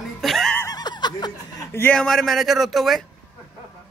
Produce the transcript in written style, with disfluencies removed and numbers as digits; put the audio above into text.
ये हमारे मैनेजर रोते हुए।